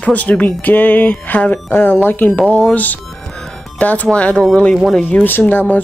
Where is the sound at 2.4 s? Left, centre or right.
Left.